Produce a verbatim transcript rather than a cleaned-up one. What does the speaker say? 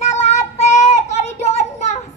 Late korido'na.